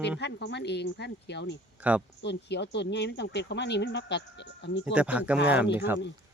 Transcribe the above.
เป็นพันธุ์ของมันเองพันธุ์เขียวนี่ ครับ ต้นเขียวต้นใหญ่มันต้องเป็นของมันนี่มันมากัดอันนี้ มีแต่ผักงามๆนี่ครับ